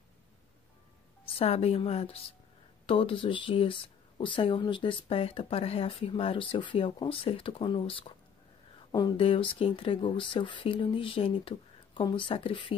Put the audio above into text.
Sabem, amados, todos os dias o Senhor nos desperta para reafirmar o seu fiel concerto conosco. Um Deus que entregou o seu Filho unigênito como sacrifício.